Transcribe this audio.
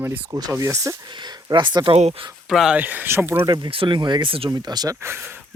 School সবই আছে। রাস্তাটাও প্রায় সম্পূর্ণটা ব্রিকসোলিং হয়ে গেছে জমিতে আসার।